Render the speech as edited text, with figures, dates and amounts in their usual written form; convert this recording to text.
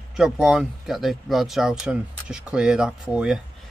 Job one, get the rods out and just clear that for you.